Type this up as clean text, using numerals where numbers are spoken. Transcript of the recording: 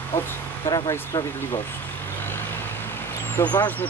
Od Prawa i Sprawiedliwości. To ważny